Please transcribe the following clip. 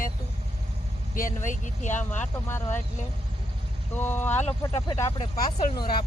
હતું. બેન વહી ગઈ હતી આમ આટો મારવા એટલે. તો હાલો ફટાફટ આપણે પાછળનો રાપ.